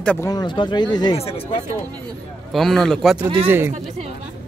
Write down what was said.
Pongámonos los cuatro ahí, dice. Pongámonos los cuatro, dice.